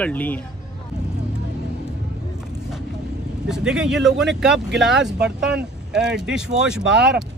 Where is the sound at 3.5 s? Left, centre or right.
Centre.